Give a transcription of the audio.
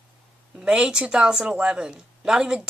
May 2011. Not even